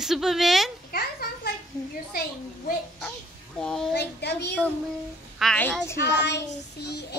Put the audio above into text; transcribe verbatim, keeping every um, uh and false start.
Superman? It kind of sounds like you're saying witch. Like W I H I C.